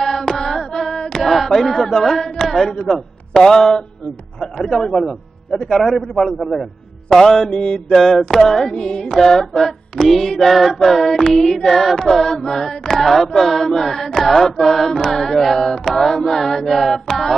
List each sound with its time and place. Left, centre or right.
0.0 s a sound: centre
1.2 s speech: centre
2.4 s a sound: centre
2.7 s mantra: centre
4.4 s a man's voice: centre
7.5 s mantra: centre
7.9 s mantra: centre
8.7 s mantra: centre
10.0 s a man's voice: centre
11.2 s mantra: centre
16.0 s chant: centre